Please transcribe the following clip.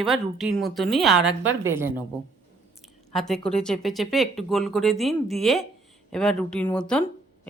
এবার রুটির মতনই আর একবার বেলে নেব। হাতে করে চেপে চেপে একটু গোল করে দিন, দিয়ে এবার রুটির মতন।